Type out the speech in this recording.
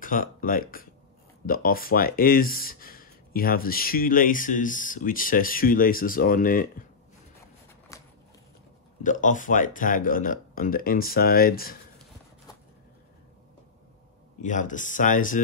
Cut like the Off-White is. You have the shoelaces, which says Shoelaces on it. The Off-White tag on the inside. You have the sizes.